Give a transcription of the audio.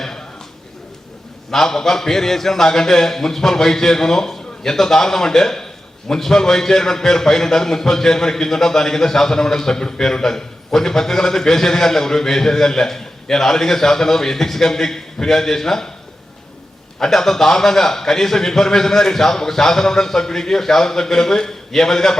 నాకు ఒకవేళ పేరు వేసినా నాకంటే municipal vice chairman ఎంత దారుణం అంటే, municipal vice chairman పేరు పైన ఉంటుంది, మున్సిపల్ చైర్మన్ కింద ఉంటుంది, దాని కింద శాసనమండలి సభ్యుడి పేరు ఉంటుంది. కొన్ని పత్రికలు అయితే బేసేది గారు లేవు, బేసేది గారు లే. నేను ఆల్రెడీగా శాసన ఎథిక్స్ కమిటీ ఫిర్యాదు చేసిన. అంటే అంత దారుణంగా కనీసం ఇన్ఫర్మేషన్ గారి ఒక శాసనమండలి సభ్యుడికి, శాసనసభ్యులకు ఏ విధంగా.